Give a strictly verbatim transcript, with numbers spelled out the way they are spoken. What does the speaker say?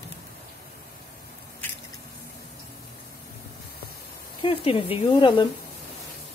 Köftemizi yoğuralım.